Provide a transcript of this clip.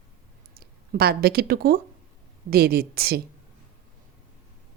বাদবাকিটুকু দিয়ে দিচ্ছি।